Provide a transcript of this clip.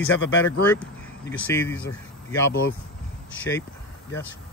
These have a better group. You can see these are Diablo shape, yes.